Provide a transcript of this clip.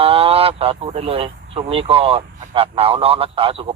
สาธุได้เลย ช่วงนี้ก็อากาศหนาวเนาะรักษาสุข